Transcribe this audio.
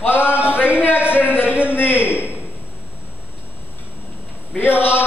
ఫలానా train accident జరిగింది బీహార్.